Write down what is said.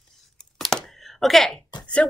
Okay, so